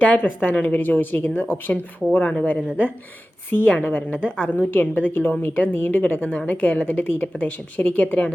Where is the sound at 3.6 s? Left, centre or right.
Left.